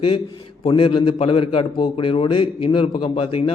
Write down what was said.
பொன்னேரிலேருந்து பழவேற்காடு போகக்கூடிய ரோடு. இன்னொரு பக்கம் பார்த்தீங்கன்னா